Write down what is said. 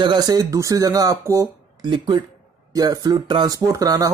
जगह से दूसरी जगह आपको लिक्विड या फ्लूइड ट्रांसपोर्ट कराना।